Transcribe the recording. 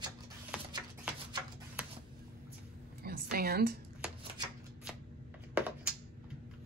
Stand.